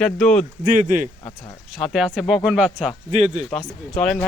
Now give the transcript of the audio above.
দুধ। জি জি। আচ্ছা, সাথে আছে বকন বাচ্চা। জি জি। তো চলেন ভাই।